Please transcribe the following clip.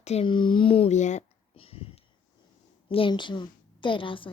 Tym mówię. Nie wiem, czy teraz.